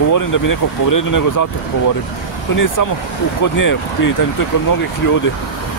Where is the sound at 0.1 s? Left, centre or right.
Left.